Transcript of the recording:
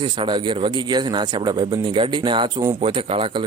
11:30 વાગી ગયા છે અને આ છે આપણા ભાઈબંધની ગાડી અને આ છું હું પોતે કાળા કલર.